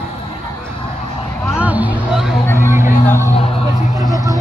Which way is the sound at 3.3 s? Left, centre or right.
Left.